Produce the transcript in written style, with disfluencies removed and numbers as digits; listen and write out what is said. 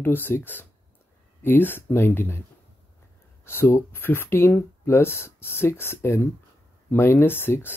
Into 6 is 99. So 15 plus 6n minus 6.